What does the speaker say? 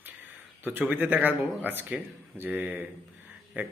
তো ছবিতে দেখাবো আজকে যে।